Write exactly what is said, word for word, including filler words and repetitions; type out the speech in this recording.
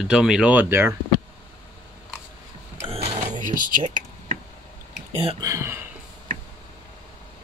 Dummy load there. Uh, let me just check. Yeah.